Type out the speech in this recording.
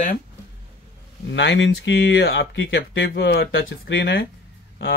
9 inch की आपकी captive touch screen है।